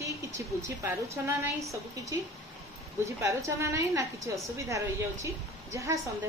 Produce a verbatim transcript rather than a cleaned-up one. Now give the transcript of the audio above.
କିଛି ବୁଝିପାରୁଛ ନା ନାହିଁ? ସବୁ କିଛି ବୁଝିପାରୁଛ ନା ନାହିଁ, ନା କିଛି ଅସୁବିଧା ରହିଯାଉଛି? ଯାହା ସନ୍ଦେହ।